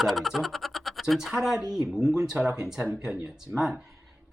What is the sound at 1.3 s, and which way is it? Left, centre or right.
Speech, centre.